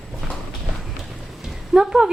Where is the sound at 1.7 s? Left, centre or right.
Centre.